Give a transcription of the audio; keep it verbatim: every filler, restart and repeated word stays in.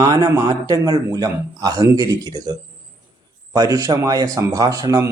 സ്ഥാനമാറ്റങ്ങൾ മൂലം അഹങ്കരിക്കരുത്. പരുഷമായ സംഭാഷണം.